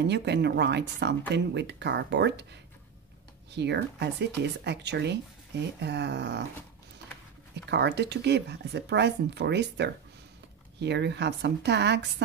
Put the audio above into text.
You can write something with cardboard here, as it is actually a card to give as a present for Easter. Here you have some tags.